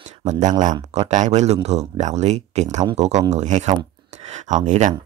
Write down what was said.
mình đang làm có trái với luân thường, đạo lý, truyền thống của con người hay không. Họ nghĩ rằng.